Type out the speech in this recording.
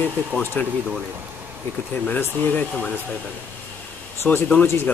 تے کانسٹنٹ وی دو نیں، اک ایتھے -3 ہیگا، ایتھے -5 ہیگا۔ سو اسیں دونوں چیز۔